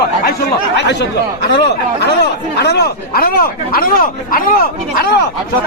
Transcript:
I 16, I 17, 18, 18, 18, 18, 18, 18, 18।